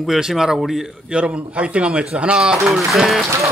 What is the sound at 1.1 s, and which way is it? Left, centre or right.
Speech, centre.